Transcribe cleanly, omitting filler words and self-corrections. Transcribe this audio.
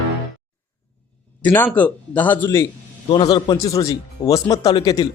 दिनांक 10 जुलै 2025 रोजी वसमत तालुक्यातील.